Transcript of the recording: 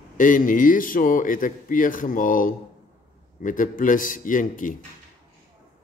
En hierso het ek P gemaal met 'n plus eentjie.